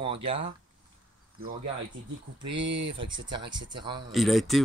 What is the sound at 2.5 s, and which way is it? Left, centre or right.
Speech, right.